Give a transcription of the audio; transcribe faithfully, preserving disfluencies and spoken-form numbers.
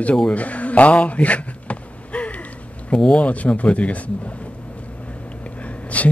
저거 아 이거. 그럼 오원어치만 보여드리겠습니다.